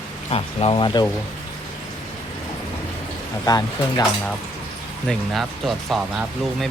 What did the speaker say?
อ่ะเรามาดู อาการเครื่องดังนะครับ หนึ่งนะครับ ตรวจสอบนะครับ ลูกไม่